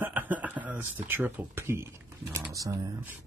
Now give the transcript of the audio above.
That's the triple P. You know what I'm saying?